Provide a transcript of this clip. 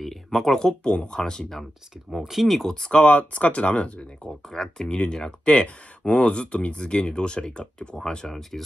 まあこれは骨法の話になるんですけども、筋肉を使っちゃダメなんですよね。こう、グーって見るんじゃなくて、ものをずっと見続けるにはどうしたらいいかっていうこう話なんですけど、